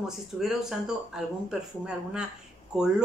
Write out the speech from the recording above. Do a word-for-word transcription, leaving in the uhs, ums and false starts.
Como si estuviera usando algún perfume, alguna colonia.